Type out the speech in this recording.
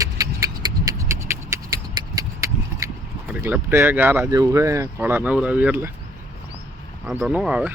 થોડીક લપટે ગારા જેવું છે, ઘોડા નવરાવી એટલે વાંધો ન આવે.